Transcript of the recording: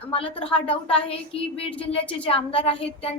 मला तर हा डाऊट आहे की बीड जिल्ह्याचे जे आमदार आहेत.